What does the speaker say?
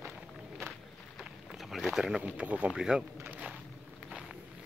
Qué terreno un poco complicado.